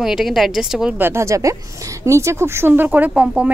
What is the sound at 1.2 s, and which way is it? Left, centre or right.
A woman's voice, right.